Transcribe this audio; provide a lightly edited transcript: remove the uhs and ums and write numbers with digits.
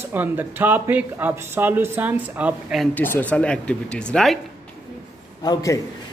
On the topic of solutions of antisocial activities, right? Okay.